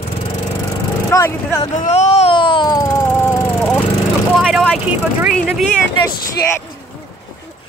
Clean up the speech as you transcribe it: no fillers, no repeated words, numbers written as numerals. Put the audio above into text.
Why do I keep agreeing to be in this shit?